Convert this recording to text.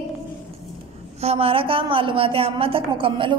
हमारा काम मालूमात आम्मा तक मुकम्मल।